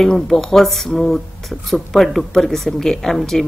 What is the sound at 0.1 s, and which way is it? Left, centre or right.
A woman's voice, centre.